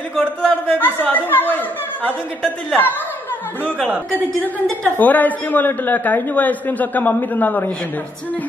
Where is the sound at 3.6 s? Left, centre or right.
Centre.